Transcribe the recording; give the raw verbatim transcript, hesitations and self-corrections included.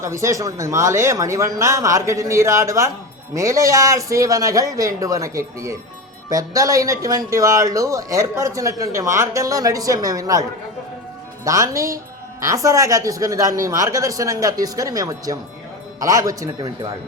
ఒక విశేషం ఉంటుంది. మాలే మణివಣ್ణ మార్గటి నీరాడువ మేలయార్ సేవనగల్ వేండువన కెట్టియే. పెద్దలైనటువంటి వాళ్ళు ఏర్పరిచినటువంటి మార్గంలో నడిచాం మేము ఇన్నాళ్ళు. దాన్ని ఆసరాగా తీసుకొని, దాన్ని మార్గదర్శనంగా తీసుకొని మేము వచ్చాము. అలాగొచ్చినటువంటి వాళ్ళు.